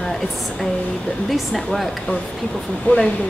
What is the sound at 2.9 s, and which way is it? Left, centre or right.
Speech, left.